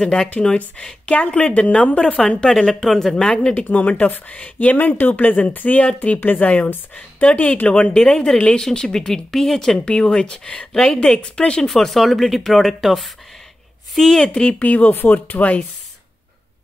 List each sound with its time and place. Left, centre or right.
0.0 s speech: centre
1.1 s speech: left
2.6 s speech: centre
3.2 s speech: left
9.8 s speech: centre
10.7 s speech: centre
11.7 s speech: centre
13.9 s speech: centre
14.6 s speech: left